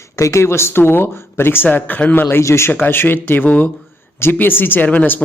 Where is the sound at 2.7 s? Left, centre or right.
Left.